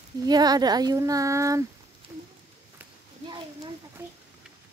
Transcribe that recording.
Iya, ada ayunan. Ini ayunan tapi.